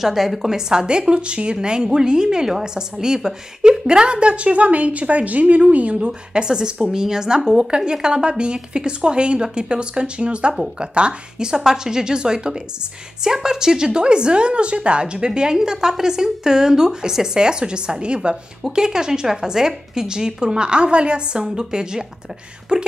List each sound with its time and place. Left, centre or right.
0.0 s a woman's voice: centre; by 6.1 s right
6.3 s a woman's voice: right